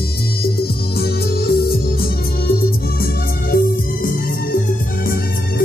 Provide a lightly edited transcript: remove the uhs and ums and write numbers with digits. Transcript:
(no speech)